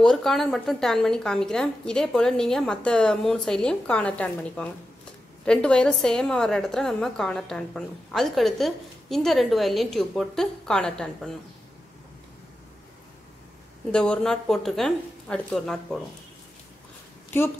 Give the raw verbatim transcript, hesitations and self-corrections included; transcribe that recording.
ஒரு கார்னர் மட்டும் டேர்ன் பண்ணி காமிக்கிறேன். இதே போல் நீங்கள் மற்ற மூணு சைட்லேயும் கார்னர் டேர்ன் பண்ணிக்கோங்க. ரெண்டு வயரும் சேமாக வர இடத்துல நம்ம கார்னர் டேர்ன் பண்ணணும். அதுக்கடுத்து இந்த ரெண்டு வயர்லையும் டியூப் போட்டு கார்னர் டேர்ன் பண்ணணும். இந்த ஒரு நாட் போட்டிருக்கேன், அடுத்து ஒரு நாட் போடுவோம். டியூப்.